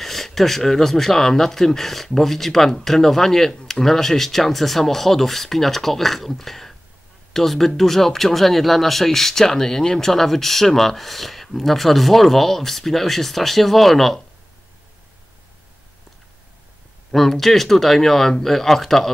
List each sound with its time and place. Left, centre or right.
0.0 s speech: centre
17.1 s speech: centre